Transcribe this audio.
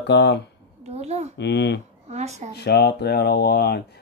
كام؟ دول 10. شاطر يا روان.